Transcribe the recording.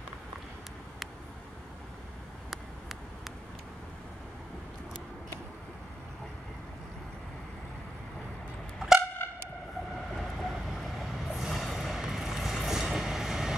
(no speech)